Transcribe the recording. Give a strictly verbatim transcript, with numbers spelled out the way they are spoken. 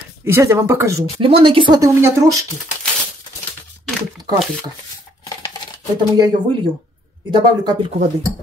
И сейчас я вам покажу. Лимонной кислоты у меня трошки. Ну, тут капелька. Поэтому я ее вылью и добавлю капельку воды.